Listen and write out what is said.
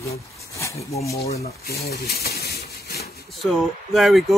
I think one more in that maybe. So there we go.